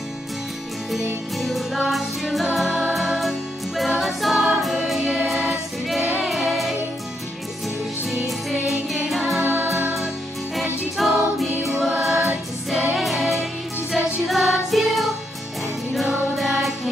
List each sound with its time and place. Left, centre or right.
1.4 s music: centre
8.1 s music: centre
9.4 s music: right
11.0 s music: centre